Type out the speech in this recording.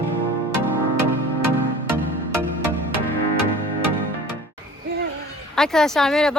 Arkadaşlar merhaba.